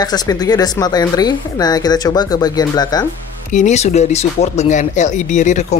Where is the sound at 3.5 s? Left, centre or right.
Left.